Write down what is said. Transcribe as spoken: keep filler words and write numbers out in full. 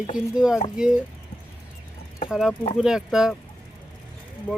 কিন্তু আজকে সারা পুকুরে একটা। বড়।